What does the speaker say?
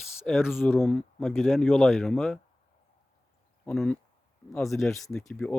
Erzurum'a giden yol ayrımı. Onun az ilerisindeki bir